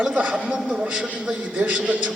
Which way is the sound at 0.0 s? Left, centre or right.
Right.